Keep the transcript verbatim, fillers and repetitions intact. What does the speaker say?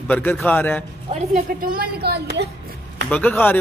Burger खा रहा है। और इसने कचूमर निकाल दिया। बर्गर खा रहे।